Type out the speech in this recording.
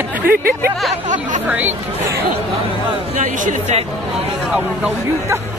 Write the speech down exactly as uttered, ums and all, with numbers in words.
You freak. No, you should have said, oh no, you don't.